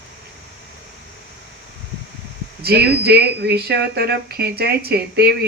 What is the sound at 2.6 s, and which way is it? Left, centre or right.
Speech, right.